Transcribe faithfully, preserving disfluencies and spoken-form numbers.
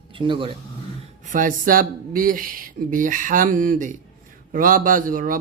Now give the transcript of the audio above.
সুন্দর করে। ফাসাব্বিহ বিহামদি, র বা জবর।